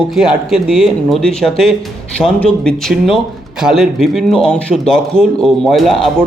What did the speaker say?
মুখে আটকে দিয়ে নদীর সাথে সংযোগ বিচ্ছিন্ন, খালের বিভিন্ন অংশ দখল ও ময়লা।